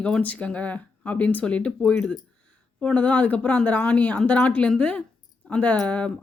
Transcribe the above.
கவனிச்சிக்கங்க அப்படின்னு சொல்லிட்டு போயிடுது. போனதும் அதுக்கப்புறம் அந்த ராணி அந்த நாட்டிலேருந்து அந்த.